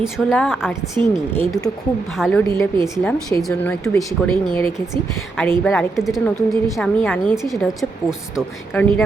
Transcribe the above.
ছোলা আর চিনি এই দুটো খুব ভালো ডিলে পেয়েছিলাম, সেই জন্য একটু বেশি করেই নিয়ে রেখেছি। আর এইবার আরেকটা যেটা নতুন জিনিস আমি আনিয়েছি সেটা হচ্ছে পোস্ত, কারণ।